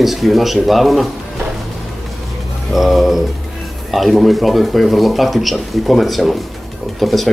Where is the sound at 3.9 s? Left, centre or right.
Centre.